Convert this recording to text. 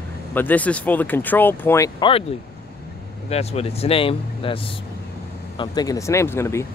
But this is for the control point, Ardley. That's what its name. I'm thinking its name's gonna be.